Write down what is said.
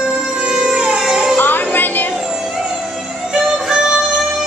I'm ready.